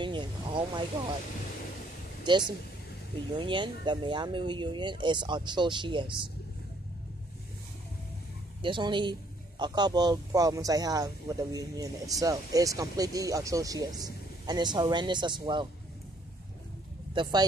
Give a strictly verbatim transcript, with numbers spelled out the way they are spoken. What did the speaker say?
Reunion. Oh my god. This reunion, the Miami reunion, is atrocious. There's only a couple problems I have with the reunion itself. It's completely atrocious. And it's horrendous as well. The fight.